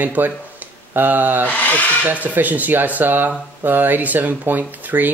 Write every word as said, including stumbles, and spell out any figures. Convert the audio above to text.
Input. Uh, it's the best efficiency I saw, uh, eighty-seven point three.